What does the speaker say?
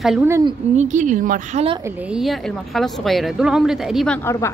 خلونا نيجي للمرحلة اللي هي المرحلة الصغيرة، دول عمر تقريبا 4.